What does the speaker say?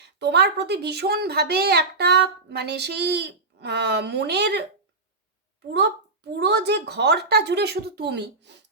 তোমার প্রতি ভীষণভাবে একটা মানে সেই মনের পুরো পুরো যে ঘরটা জুড়ে শুধু তুমি।